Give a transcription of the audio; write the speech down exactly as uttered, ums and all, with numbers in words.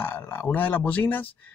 la, una de las bocinas.